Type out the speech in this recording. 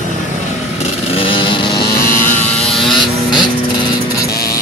(no speech)